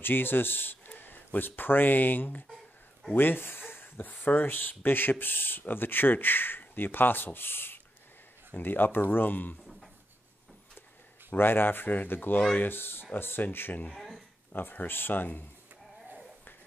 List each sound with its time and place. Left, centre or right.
0.0 s speech: left
11.3 s speech: left
13.9 s a sound: centre
14.5 s speech: left